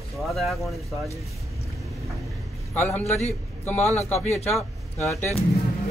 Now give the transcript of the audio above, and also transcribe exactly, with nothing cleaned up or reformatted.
स्वाद आया कौन उस्ताद जी? अल्हम्दुलिल्लाह जी, कमाल, काफ़ी अच्छा टेस्ट।